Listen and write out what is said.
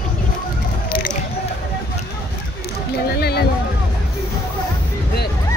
ले ले ले ले।